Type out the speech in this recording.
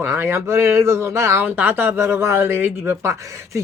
என் பேரை எழுத சொன்னால் அவன் தாத்தா பேரை தான் அதில் எழுதி வைப்பான். சரி.